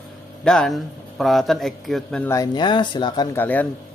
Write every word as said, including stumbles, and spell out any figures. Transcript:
Dan peralatan equipment lainnya silakan kalian.